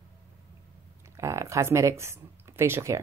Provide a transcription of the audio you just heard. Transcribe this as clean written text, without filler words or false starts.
Cosmetics, facial care.